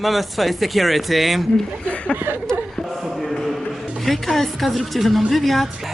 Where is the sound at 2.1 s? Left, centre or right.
Right.